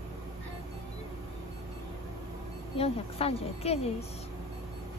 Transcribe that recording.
439です。